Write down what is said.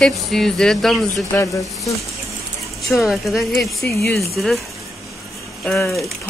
Hepsi 100 lira. Damızlıklardan tutun çoğuna kadar hepsi 100 lira.